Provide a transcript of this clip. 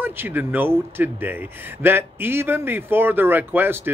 Want you to know today that even before the request